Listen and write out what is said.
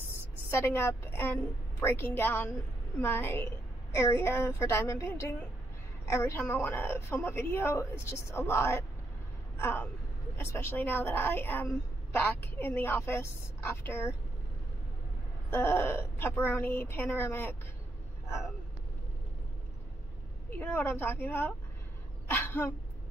Setting up and breaking down my area for diamond painting every time I want to film a video is just a lot, especially now that I am back in the office after the pepperoni panoramic, you know what I'm talking about.